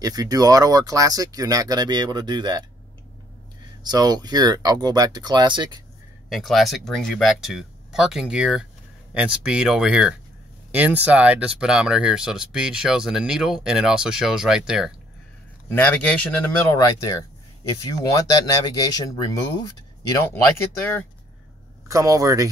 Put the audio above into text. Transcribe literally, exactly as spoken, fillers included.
If you do auto or classic, you're not gonna be able to do that. So here, I'll go back to classic, and classic brings you back to parking gear and speed over here inside the speedometer here. So the speed shows in the needle, and it also shows right there. Navigation in the middle right there. If you want that navigation removed, you don't like it there, come over to